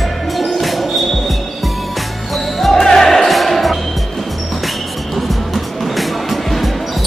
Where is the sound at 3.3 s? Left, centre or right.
Centre.